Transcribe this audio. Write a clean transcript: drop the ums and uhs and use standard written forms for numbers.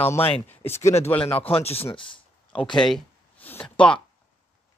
Our mind. It's going to dwell in our consciousness, okay? But